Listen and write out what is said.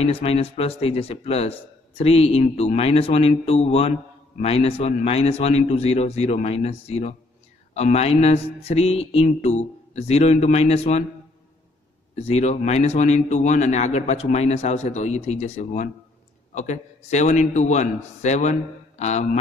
Minus minus plus થઈ જશે, plus three into minus one into one minus one, minus one into zero zero, minus zero, minus three into zero into minus one zero, minus one into one અને આગળ પાછું minus આવશે તો એ થઈ જશે one. Okay, seven into one seven.